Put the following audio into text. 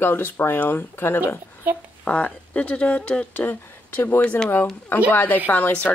Goldish brown, kind of a... Yep. Two boys in a row. I'm glad they finally started.